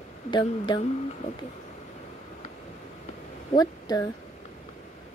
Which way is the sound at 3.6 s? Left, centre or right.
Centre.